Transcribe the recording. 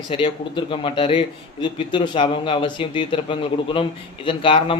சரியாக கொடுத்துருக்க மாட்டார். இது பித்ரு சாபங்க, அவசியம் தீர்த்தர்ப்பங்கள் கொடுக்கணும். இதன் காரணம்.